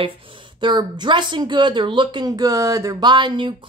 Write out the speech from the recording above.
They're dressing good, they're looking good, they're buying new